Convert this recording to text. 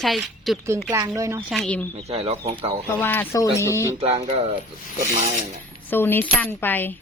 ใช่จุดกึ่งกลางด้วยเนาะช่างอิม ไม่ใช่ล็อกของเก่า เพราะว่าโซ่นี้ จุดกึ่งกลางก็ต้นไม้นั่นแหละ โซ่นี้สั้นไป